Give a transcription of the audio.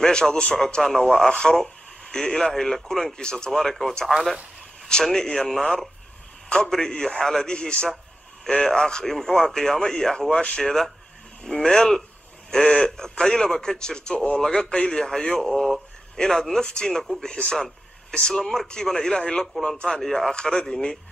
Meeshaad u socotaanna waa aakharo iyo Ilaahay la kulankiisa tabaaraka wa tacaala, janno iyo naar, qabri iyo xaaladihiisa, muxuu aha, qiyaamo iyo ahwaasheeda, meel qaylaba ka jirto oo laga qaylyahayo oo inaad naftiinna ku bixisaan, isla markiibana Ilaahay la kulantaan iyo aakhiradiinnii.